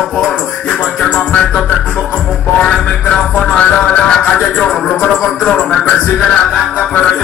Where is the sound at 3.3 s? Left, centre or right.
Left.